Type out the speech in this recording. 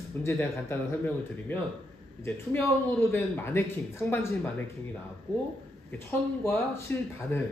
문제에 대한 간단한 설명을 드리면 이제 투명으로 된 마네킹, 상반신 마네킹이 나왔고 천과 실 바늘.